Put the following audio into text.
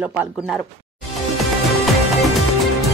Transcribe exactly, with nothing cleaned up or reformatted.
పాల్గొన్నారు.